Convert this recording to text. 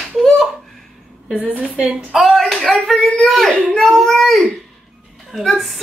Whoa. This is a scent. Oh, I freaking knew it! No way! That's